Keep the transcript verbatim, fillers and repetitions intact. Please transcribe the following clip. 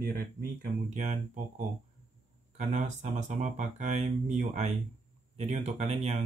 Di Redmi kemudian Poco, karena sama-sama pakai M I U I. Jadi untuk kalian yang